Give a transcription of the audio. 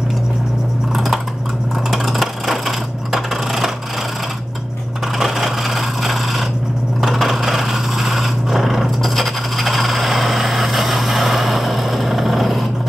(no speech)